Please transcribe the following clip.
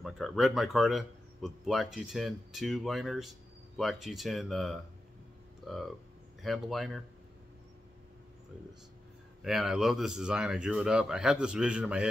Red micarta with black G10 tube liners, black G10 handle liner. Look at this. Man, I love this design. I drew it up. I had this vision in my head.